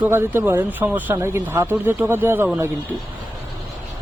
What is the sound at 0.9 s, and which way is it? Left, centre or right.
Speech, right.